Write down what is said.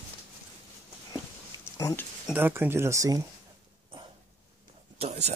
Und da könnt ihr das sehen. Da ist er.